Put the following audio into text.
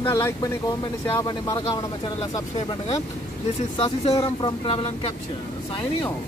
Like பண்ணி, comment பண்ணி, share பண்ணி, மறக்காம நம்ம சேனலை சப்ஸ்கிரைப் பண்ணுங்க. This is Sasisekaran from Travel and Capture signing off.